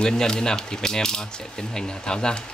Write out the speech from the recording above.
Nguyên nhân như nào thì bên em sẽ tiến hành tháo ra.